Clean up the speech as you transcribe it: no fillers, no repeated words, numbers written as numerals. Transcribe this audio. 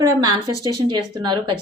ఇక్కడ మేనిఫెస్టేషన్ చేస్తున్నారు.